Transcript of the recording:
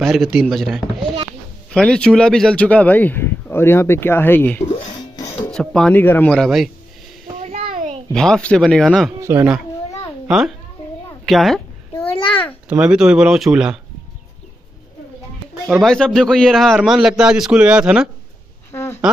दोपहर के 3 बज रहे हैं। फाइनली चूल्हा भी जल चुका है भाई। और यहाँ पे क्या है, ये सब पानी गर्म हो रहा है भाई, भाप से बनेगा ना सोना। हाँ क्या है? तो मैं भी तो वही बोला हूँ चूल्हा। और भाई साहब देखो ये रहा अरमान, लगता है आज स्कूल गया था ना? हाँ।